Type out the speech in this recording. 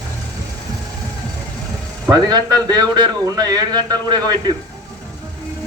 10 గంటలు దేవుడెరుగు, ఉన్న 7 గంటలు కూడా ఎగబెట్టిరు.